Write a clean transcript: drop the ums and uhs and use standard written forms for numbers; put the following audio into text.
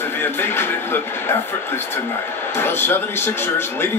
Making it look effortless tonight. The 76ers leading.